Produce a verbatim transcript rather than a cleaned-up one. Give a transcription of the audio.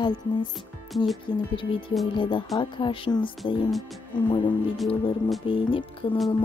Geldiniz. Yepyeni bir video ile daha karşınızdayım. Umarım videolarımı beğenip kanalıma